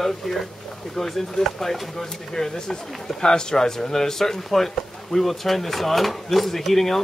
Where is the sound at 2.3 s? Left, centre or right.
Left.